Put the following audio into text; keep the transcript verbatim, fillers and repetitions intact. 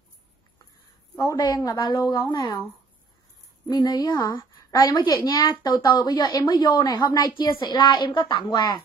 Gấu đen là ba lô gấu nào? Mini hả? Rồi mấy chị nha, từ từ bây giờ em mới vô này, hôm nay chia sẻ like em có tặng quà.